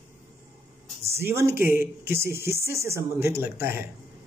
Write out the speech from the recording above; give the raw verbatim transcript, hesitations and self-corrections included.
जीवन के किसी हिस्से से संबंधित लगता है।